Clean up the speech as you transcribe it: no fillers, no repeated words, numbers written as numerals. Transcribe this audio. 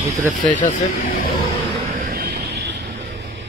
ভিতরে ফ্রেশ আছে।